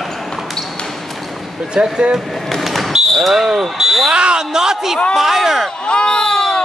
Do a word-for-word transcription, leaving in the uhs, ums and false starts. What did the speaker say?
Protective. Oh, wow, naughty fire! Oh!